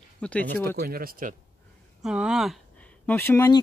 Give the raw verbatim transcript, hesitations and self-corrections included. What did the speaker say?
Вот эти вот. А у нас такое не растет. А, в общем, они.